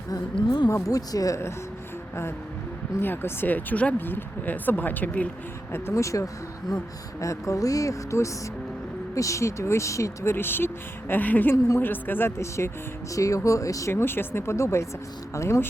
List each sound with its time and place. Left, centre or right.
0.7 s speech: left
3.0 s speech: left
5.9 s speech: left
10.3 s speech: left
12.4 s speech: left
13.1 s speech: left
13.9 s speech: left